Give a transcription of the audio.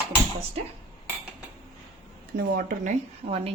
First కొన్ని water ఉన్నాయి, అవన్నీ.